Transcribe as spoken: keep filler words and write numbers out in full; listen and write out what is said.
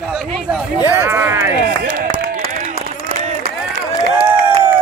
Nice.